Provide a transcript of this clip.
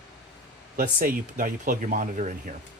Let's say you plug your monitor in here.